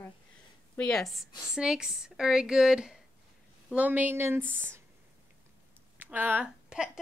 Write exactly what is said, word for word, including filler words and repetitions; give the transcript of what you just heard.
But yes, snakes are a good low maintenance uh, pet.